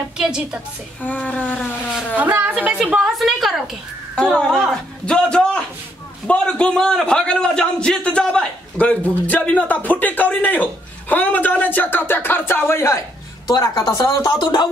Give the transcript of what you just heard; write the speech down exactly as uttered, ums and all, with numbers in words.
के जीतत से। हमरा अहाँ से बेसी बहस नहीं करब के। जो जो बड़ गुमान भगल जे हम जीत जाबै, जबी में त फुटी कौड़ी नहीं हो। हम जानै छियै कते खर्चा होइ है। तोरा कतऽ से तू।